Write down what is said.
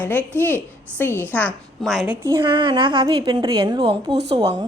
เลขที่ 4 ค่ะ หมายเลขที่ 5 นะคะ พี่เป็นเหรียญหลวงปู่สวง